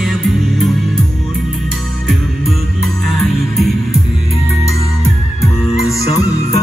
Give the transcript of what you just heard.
Buồn buồn từng bước ai tìm về bờ sông.